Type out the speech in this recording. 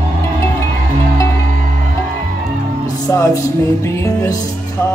Besides, maybe this time.